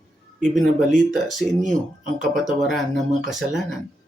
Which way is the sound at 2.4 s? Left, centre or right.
Centre.